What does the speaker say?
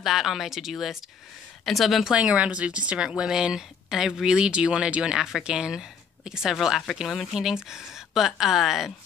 That on my to-do list. And so I've been playing around with just different women, and I really do want to do an African, like several African women paintings, but